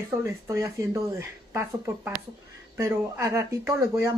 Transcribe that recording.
Eso le estoy haciendo de paso por paso, pero al ratito les voy a